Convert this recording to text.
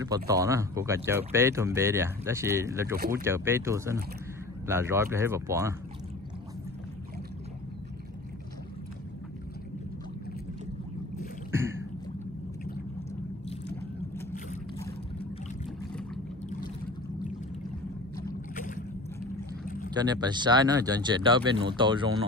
Bỏ tỏ nó, cũng cả chờ bé thùng bé đi à, đó là là chỗ cũ chờ bé tu xin là rồi bé hết bỏ bỏ nó. Cho nên phải sai nó cho trẻ đâu bên nụ tàu rong nó.